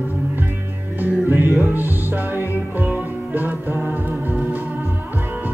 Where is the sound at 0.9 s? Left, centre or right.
Right.